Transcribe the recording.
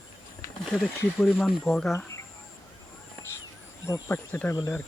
এটাতে কি পরিমাণ বগা, বক পাখি যেটা বলে আর।